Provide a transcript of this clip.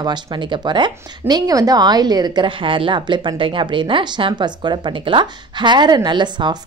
Wash பண்ணிக்க போகிறேன். நீங்கள் வந்து ஆயில் இருக்கிற ஹேரில் அப்ளை பண்ணுறீங்க அப்படின்னா ஷாம்பஸ் கூட பண்ணிக்கலாம். ஹேரை நல்லா சாஃப்ட்.